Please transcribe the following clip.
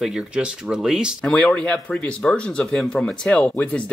Figure just released, and we already have previous versions of him from Mattel with his